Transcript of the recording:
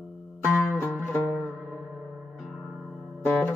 (no speech)